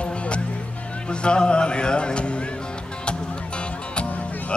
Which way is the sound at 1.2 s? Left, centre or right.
Left.